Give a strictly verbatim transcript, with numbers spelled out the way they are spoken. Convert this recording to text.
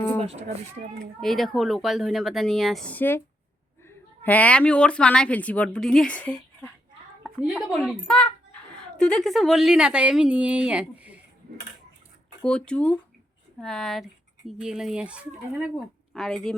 এই দেখো লোকাল ধনে পাতা নিয়ে আসছে। হ্যাঁ, আমি ওটস বানাই ফেলছি, বটবুটি নিয়ে আসছে। তুই তো কিছু বললি না, তাই আমি নিয়েই আস। কচু আর কি কি এগুলো নিয়ে আসছি। আর এই যে।